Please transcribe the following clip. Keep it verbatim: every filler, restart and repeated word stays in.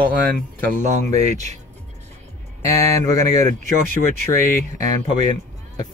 Portland to Long Beach, and we're gonna go to Joshua Tree and probably an, a